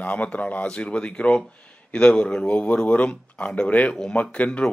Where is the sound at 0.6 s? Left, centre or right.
Left.